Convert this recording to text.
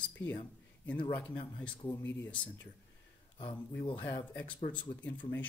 p.m. in the Rocky Mountain High School Media Center. We will have experts with information.